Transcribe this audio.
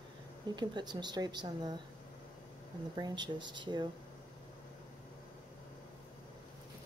You can put some stripes on the branches too.